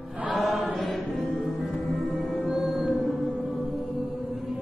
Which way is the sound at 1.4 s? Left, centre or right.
Centre.